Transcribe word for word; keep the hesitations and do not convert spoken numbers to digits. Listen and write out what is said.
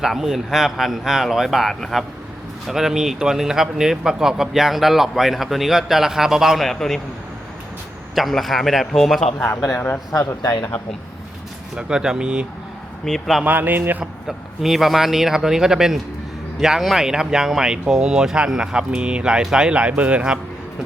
สามหมื่นห้าพันห้าร้อย บาทนะครับ แล้วก็จะมีอีกตัวหนึ่งนะครับอันนี้ประกอบกับยางดันลอปไว้นะครับ ตัวนี้ก็จะราคาเบาๆหน่อยครับ ตัวนี้ผม จำราคาไม่ได้โทรมาสอบถามกันนะครับถ้าสนใจนะครับผม แล้วก็จะมี มีประมาณนี้นะครับ มีประมาณนี้นะครับ ตัวนี้ก็จะเป็น ยางใหม่นะครับ ยางใหม่โปรโมชั่นนะครับ มีหลายไซส์หลายเบอร์นะครับ